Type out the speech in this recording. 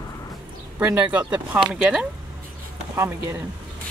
Brendo got the Parmageddon. Parmageddon.